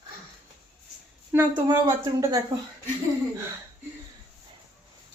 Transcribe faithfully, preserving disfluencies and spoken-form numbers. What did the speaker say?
না, তোমরাও বাথরুমটা দেখো।